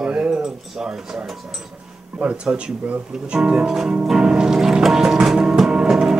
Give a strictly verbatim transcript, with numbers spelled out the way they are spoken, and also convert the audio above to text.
Sorry, sorry, sorry, sorry. I'm about to touch you, bro. Look what you did.